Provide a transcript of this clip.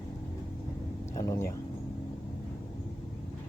Ano niya.